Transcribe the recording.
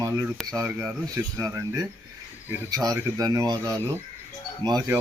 అల్లుడు సార్ గారు చెప్పినారండి. ఇక సార్కి ధన్యవాదాలు. మాకు.